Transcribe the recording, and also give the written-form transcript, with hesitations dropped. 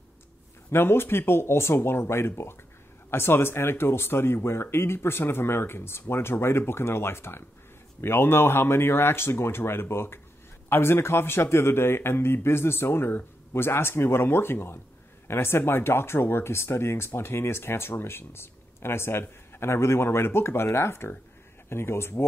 Now, most people also want to write a book. I saw this anecdotal study where 80% of Americans wanted to write a book in their lifetime. We all know how many are actually going to write a book. I was in a coffee shop the other day and the business owner was asking me what I'm working on. And I said my doctoral work is studying spontaneous cancer remissions. And I said, and I really want to write a book about it after. And he goes,